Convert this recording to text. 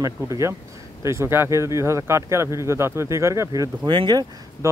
में टूट गया। तो इसको क्या किया, इधर से काट के फिर इसको दांत अथी करके फिर धोएंगे।